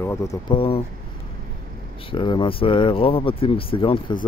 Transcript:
לראות אותו פה, שלמעשה רוב הבתים בסגנון כזה.